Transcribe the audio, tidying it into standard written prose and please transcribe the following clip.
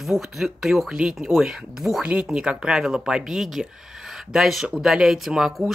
Двухлетние, как правило, побеги. Дальше удаляете макушку.